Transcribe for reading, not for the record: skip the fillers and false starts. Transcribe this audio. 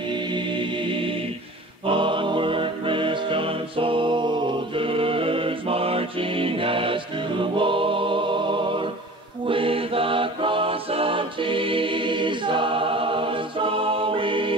Onward, Christian soldiers, marching as to war, with the cross of Jesus.